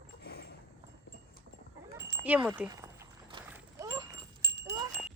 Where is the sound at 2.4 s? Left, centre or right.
Centre.